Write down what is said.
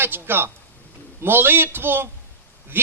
Батька, молитву.